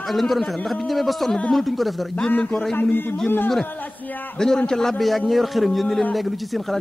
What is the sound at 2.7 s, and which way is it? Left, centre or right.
Speech, left.